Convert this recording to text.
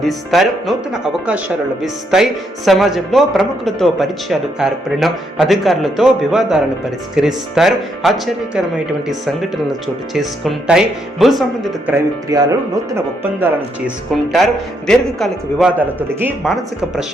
సాధిస్తారు. నూతన అవకాశాలు లభిస్తాయి. సమాజంలో ప్రముఖులతో పరిచయాలు ఏర్పడిన అధికారులతో వివాదాలను పరిష్కరిస్తారు. ఆశ్చర్యకరమైనటువంటి సంఘటనలు చోటు చేసుకుంటాయి. భూ సంబంధిత క్రయ విక్రయాలు, నూతన ఒప్పందాలను చేసుకుంటారు. దీర్ఘకాలిక వివాదాలు తొలగి మానసిక